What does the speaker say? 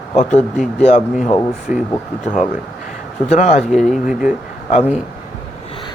কত দিক দিয়ে আপনি অবশ্যই উপকৃত হবেন। সুতরাং আজকের এই ভিডিও আমি।